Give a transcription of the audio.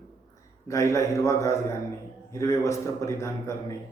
गाईला हिरवा घास घालणे, हिरवे वस्त्र परिधान करणे.